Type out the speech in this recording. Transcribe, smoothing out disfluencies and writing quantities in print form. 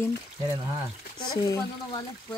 Era enojada. Sí. Cuando uno va a la escuela.